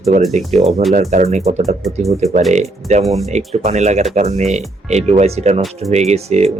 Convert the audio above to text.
পারে যে একটি অবহেলার কারণে কতটা ক্ষতি হতে পারে। যেমন একটু পানি লাগার কারণে এই লো আইসিটা নষ্ট হয়ে গেছে।